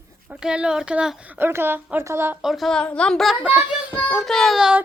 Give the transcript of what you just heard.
Arkala arkala arkala arkala arkala. Lan bırak. Arkala.